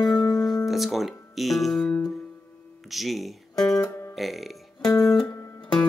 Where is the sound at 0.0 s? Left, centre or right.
Centre.